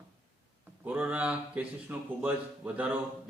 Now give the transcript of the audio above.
Corona કેસીસનો ખૂબ જ વધારો.